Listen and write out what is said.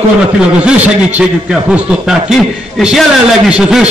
Gyakorlatilag az ő segítségükkel fosztották ki, és jelenleg is az ő